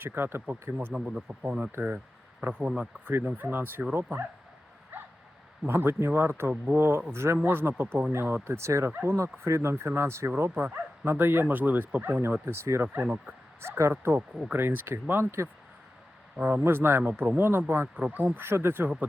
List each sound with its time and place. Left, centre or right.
0.0 s speech: right
0.9 s speech: centre
2.4 s speech: right
4.9 s a sound: right
5.6 s speech: right
8.9 s speech: right
9.1 s speech: right
10.3 s speech: right
12.3 s speech: right
13.9 s speech: right
16.5 s speech: right